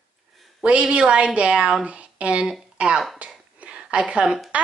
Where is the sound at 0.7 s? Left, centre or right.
Right.